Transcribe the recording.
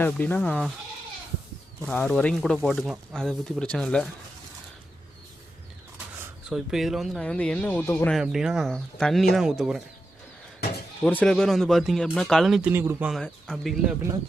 அப்படின்னா ஒரு 6 வரைக்கும் கூட போட்டுக்கலாம், அதை பற்றி பிரச்சனை இல்லை. ஸோ இப்போ இதில் வந்து நான் வந்து என்ன ஊற்ற போகிறேன் அப்படின்னா தண்ணி தான் ஊற்ற போகிறேன். ஒரு சில பேர் வந்து பார்த்தீங்க அப்படின்னா கழனி தண்ணி கொடுப்பாங்க. அப்படி இல்லை அப்படின்னா.